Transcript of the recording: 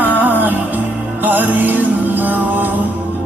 അറിയുന്നുവോ?